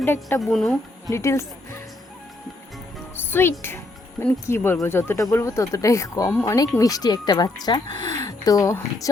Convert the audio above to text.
একটা বুনু, little sweet, মানে কি বলবো, যতটা বলবো ততটাই কম, অনেক মিষ্টি একটা বাচ্চা। তো।